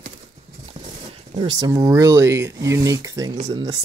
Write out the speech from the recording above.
There are some really unique things in this